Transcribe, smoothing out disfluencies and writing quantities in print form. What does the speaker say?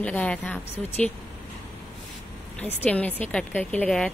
लगाया था, आप सोचिए, स्टेम में से कट करके लगाया।